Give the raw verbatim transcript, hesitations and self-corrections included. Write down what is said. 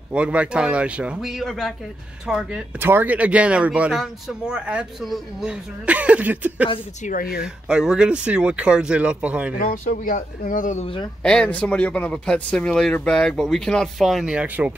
Welcome back to Tiny Life Show. We are back at Target. Target again, everybody. We found some more absolute losers. As you can see right here. All right, we're gonna see what cards they left behind here. And also, we got another loser. And somebody opened up a Pet Simulator bag, but we cannot find the actual